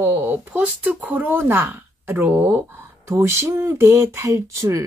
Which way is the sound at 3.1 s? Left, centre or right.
Right.